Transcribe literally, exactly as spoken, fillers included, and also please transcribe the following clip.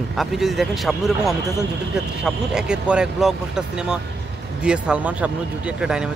আপনি যদি দেখেন শাবনূর এবং অমিত হাসান জুটির ক্ষেত্রে, শাবনূর একের পর এক ব্লকবাস্টার সিনেমা দিয়ে সালমান শাবনূর জুটি একটা ডাইনামিক।